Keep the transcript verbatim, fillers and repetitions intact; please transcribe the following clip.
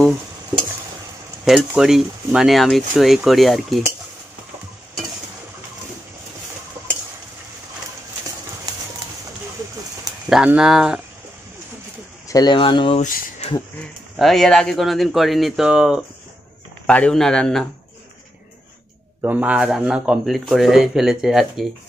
Help করি, মানে আমি একটু এই করি আর কি। রান্না ছেলে মানুষ, এর আগে কোনোদিন করিনি, তো পারিও না রান্না। তো মা রান্না কমপ্লিট করে ফেলেছে আর কি।